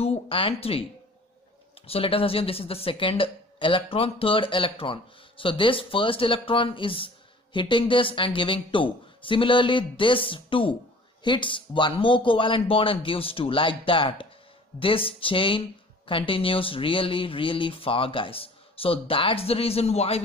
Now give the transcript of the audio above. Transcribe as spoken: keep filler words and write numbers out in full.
Two and three. So let us assume this is the second electron, third electron. So this first electron is hitting this and giving two. Similarly, this two hits one more covalent bond and gives two, like that. This chain continues really, really far, guys. So that's the reason why